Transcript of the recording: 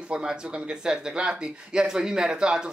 Információk, amiket szeretnétek látni, illetve hogy mi merre található.